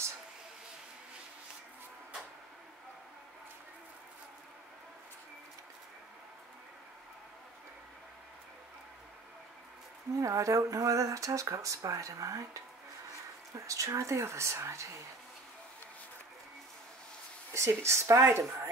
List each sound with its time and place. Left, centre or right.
10.1 s speech: right
13.7 s speech: right
17.5 s speech: right